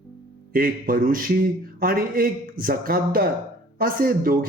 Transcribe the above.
एक परुशी आणि एक जकातदार असे दोघे.